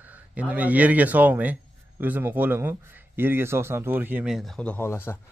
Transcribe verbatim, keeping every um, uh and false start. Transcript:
Endi men yerga solmay, o'zimni qo'limu yerga solsam to'g'ri kelmaydi, xudo xohlasa.